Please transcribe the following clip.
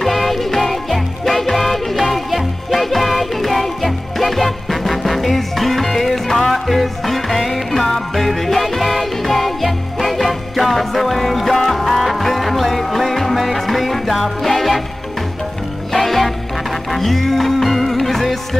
Yeah, yeah, yeah, yeah, yeah, yeah, yeah, yeah, yeah, yeah, yeah, yeah, yeah. Is you is or is you ain't my baby? Yeah, yeah, yeah, yeah, yeah, yeah. 'Cause the way you're acting lately makes me doubt. Yeah, yeah, yeah, yeah. You is.